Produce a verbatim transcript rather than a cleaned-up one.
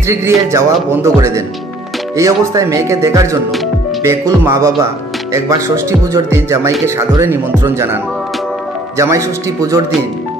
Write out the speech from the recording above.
পিতৃগৃহে যাওয়া বন্ধ করে দেন। এই অবস্থায় মেয়েকে দেখার জন্য বেকুল মা বাবা একবার ষষ্ঠী পুজোর দিন জামাইকে সাদরে নিমন্ত্রণ জানান। জামাই ষষ্ঠী পুজোর দিন।